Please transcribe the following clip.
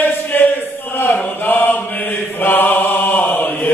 Стародавний фраєр.